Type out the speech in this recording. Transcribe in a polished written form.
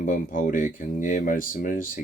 한번 바울의 격려의 말씀을.